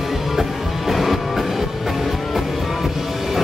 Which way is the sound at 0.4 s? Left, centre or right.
Centre.